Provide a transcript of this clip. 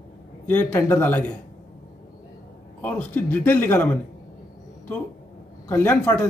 ये टेंडर डाला गया है और उसकी डिटेल निकाला मैंने, तो कल्याण फाटे।